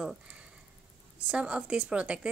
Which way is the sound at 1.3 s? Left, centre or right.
Centre.